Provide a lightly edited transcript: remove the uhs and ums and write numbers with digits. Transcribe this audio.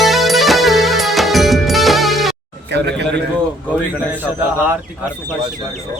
ಎಲ್ಲರಿಗೂ ಗೌರಿ ಗಣೇಶದ ಆರ್ಥಿಕ ಶುಭಾಶಯಗಳು.